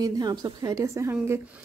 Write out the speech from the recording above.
उम्मीद है आप सब खैरियत से होंगे।